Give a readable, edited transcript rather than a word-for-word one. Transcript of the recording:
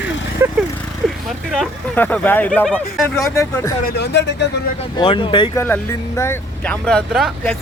ಬರ್ತೀರಾ? ಬ್ಯಾ, ಇಲ್ಲಪ್ಪ. ರೋಡ್ ಕೊಡ್ತಾರೆ, ಒಂದೇ ಟೇಕಲ್ಲಿ ಬರ್ಬೇಕಂತ. ಒಂದ್ ಟೈಕಲ್ ಅಲ್ಲಿಂದ ಕ್ಯಾಮ್ರಾ ಹತ್ರ.